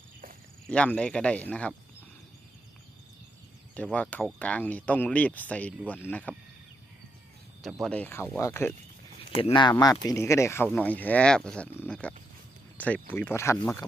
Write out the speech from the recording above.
ยามใดก็ได้นะครับ แต่ว่าข้าวกลางนี่ต้องรีบใส่ด่วนนะครับ จะบ่ได้ข้าวว่าคือเฮ็ดนามาปีนี้ก็ได้ข้าวน้อยแท้ว่าซั่น มันก็ใส่ปุ๋ยบ่ทัน มันก็